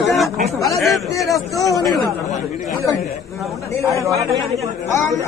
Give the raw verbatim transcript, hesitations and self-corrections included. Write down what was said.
ఫలసిద్ధిరస్తు.